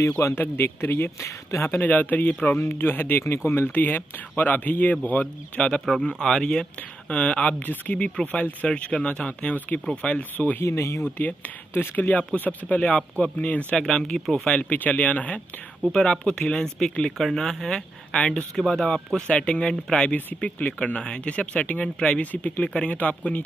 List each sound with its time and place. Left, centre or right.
0.0 s a man's voice: left
0.4 s speech: left
1.8 s speech: left
6.0 s speech: centre; by 10.6 s left
10.6 s speech: left
11.7 s speech: left
12.0 s speech: left
13.7 s speech: centre
14.6 s speech: left
15.9 s speech: centre
18.6 s speech: centre
19.1 s speech: centre